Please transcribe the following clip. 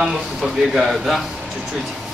Подбегаю, да, чуть-чуть.